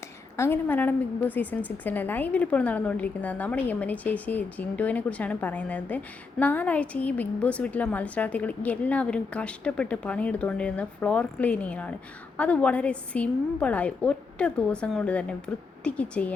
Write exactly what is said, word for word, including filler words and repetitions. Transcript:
അങ്ങനെ Malayalam big boss season സിക്സിന്റെ ലൈവിൽ ഇപ്പോൾ നടന്നുകൊണ്ടിരിക്കുന്നത് നമ്മുടെ യമുന ചേച്ചി ജിൻഡോയിനെ കുറിച്ചാണ് പറയുന്നത്. നാലാഴ്ച ഈ ബിഗ് ബോസ് വീട്ടിലെ മത്സരാർത്ഥികൾ എല്ലാവരും കഷ്ടപ്പെട്ട് പണിയെടുത്തുകൊണ്ടിരുന്ന ഫ്ലോർ ക്ലീനിങ്ങിനാണ്. അത് വളരെ സിമ്പിളായി ഒറ്റ ദിവസം കൊണ്ട് തന്നെ വൃത്തിക്ക് ചെയ്യാൻ.